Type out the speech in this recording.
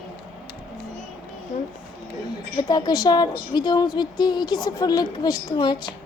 Evet arkadaşlar, videomuz bitti. 2-0'lık başladı maç.